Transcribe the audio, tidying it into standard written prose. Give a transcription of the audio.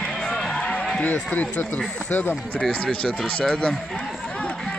33-47. 33-47.